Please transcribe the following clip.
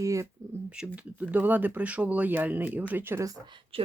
Щоб до влади прийшов лояльний. І вже через